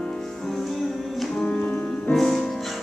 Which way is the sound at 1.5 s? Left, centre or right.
Left.